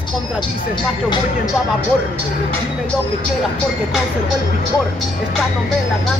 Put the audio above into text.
Contradices más, yo voy yendo a vapor. Dime lo que quieras porque conservo el picor. Esta no me la gana.